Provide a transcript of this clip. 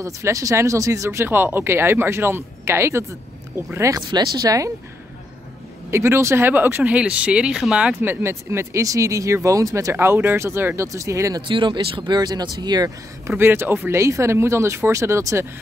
Dat het flessen zijn, dus dan ziet het er op zich wel oké uit. Maar als je dan kijkt dat het oprecht flessen zijn. Ik bedoel, ze hebben ook zo'n hele serie gemaakt met Izzy die hier woont met haar ouders. Dat dus die hele natuurramp is gebeurd en dat ze hier proberen te overleven. En ik moet dan dus voorstellen dat ze